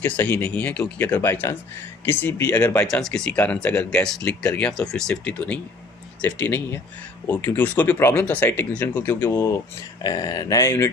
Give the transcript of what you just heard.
के सही नहीं है, क्योंकि अगर बाई चांस किसी कारण से अगर गैस लीक कर गया तो फिर सेफ्टी तो नहीं है, सेफ्टी नहीं है। वो क्योंकि उसको भी प्रॉब्लम था साइट टेक्नीशियन को, क्योंकि वो नया यूनिट।